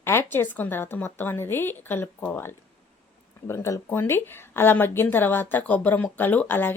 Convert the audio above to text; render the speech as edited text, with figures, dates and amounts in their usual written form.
Add చేసుకున్న తర్వాత మొత్తం అనేది కలుపుకోవాలి. శుభ్రం కలుపుకోండి. అలా మగ్గిన తర్వాత కొబ్బరి ముక్కలు అలాగే.